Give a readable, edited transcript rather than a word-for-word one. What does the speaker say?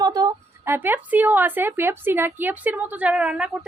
মতো পেপসিও আছে, পেপসি না কেএফসির মতো যারা রান্না করতে।